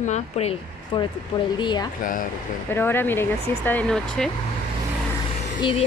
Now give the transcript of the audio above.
Más por el día. Claro. Pero ahora miren, así está de noche. Y